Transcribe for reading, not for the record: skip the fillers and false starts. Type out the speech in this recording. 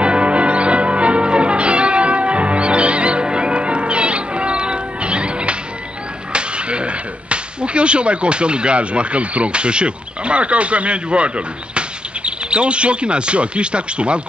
Por que o senhor vai cortando galhos, marcando tronco, seu Chico? Pra marcar o caminho de volta, Luiz. Então o senhor que nasceu aqui está acostumado